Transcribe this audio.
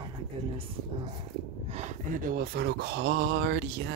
Oh my goodness. Oh. And a Doa photo card. Yes.